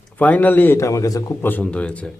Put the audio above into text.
Finally এটা আমার কাছে খুব পছন্দ হয়েছে।